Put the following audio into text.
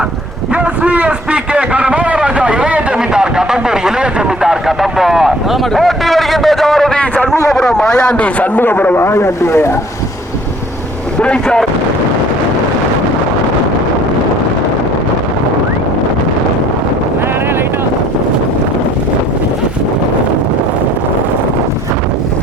SVSPK Karunakaraja இளைய ஜமீன்தார் கடம்பூர், இளைய ஜமீன்தார் கடம்பூர். ஓட்டி வருகின்ற ஜாரதி சண்முகபுரம் மாயாண்டி, சண்முகபுரம் மாயாண்டி. துறைச்சார்.